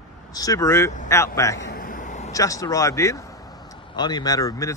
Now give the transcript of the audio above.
Subaru Outback just arrived in, only a matter of minutes.